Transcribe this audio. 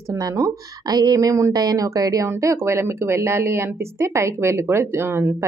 ఏమేమి ఉంటాయని ఒక ఐడియా ఉంటే ఒకవేళ మీకు వెళ్ళాలి అనిపిస్తే పైకి వెళ్ళి కూడా.